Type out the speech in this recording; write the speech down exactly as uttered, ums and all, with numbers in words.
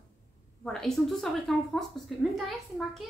Voilà, ils sont tous fabriqués en France parce que même derrière c'est marqué.